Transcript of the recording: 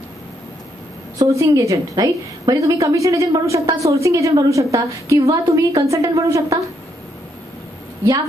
Sourcing agent, right? म्हणजे तुम्ही commission agent बनू शकता, सोर्सिंग एजंट बनू शकता किंवा तुम्ही कन्सल्टंट बनू शकता. या.